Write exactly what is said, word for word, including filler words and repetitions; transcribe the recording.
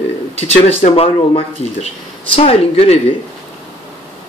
Titremesine mani olmak değildir. Sağ elin görevi.